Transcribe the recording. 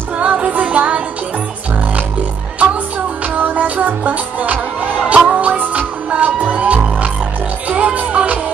Scrub is a guy that thinks he's fine, is also known as a buster. Always talking about what he wants and just sits on his.